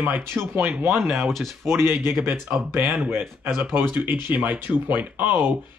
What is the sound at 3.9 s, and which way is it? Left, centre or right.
Speech, right.